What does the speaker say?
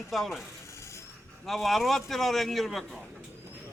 ಅಂತವ್ರೆ. ನಾವು 60 ಇರೋರು ಹೆಂಗಿರ್ಬೇಕು?